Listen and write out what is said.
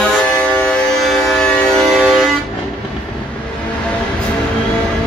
(no speech)